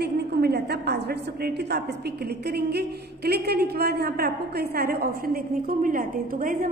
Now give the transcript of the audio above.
देखने को मिला था पासवर्ड सिक्योरिटी, तो आप इस पर क्लिक करेंगे। क्लिक करने के बाद यहाँ पर आपको कई सारे ऑप्शन देखने को मिल जाते हैं। तो गाइस।